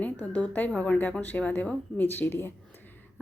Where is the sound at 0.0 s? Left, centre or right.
Left.